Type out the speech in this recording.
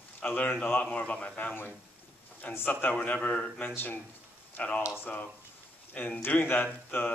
I learned a lot more about my family and stuff that were never mentioned at all. So in doing that, the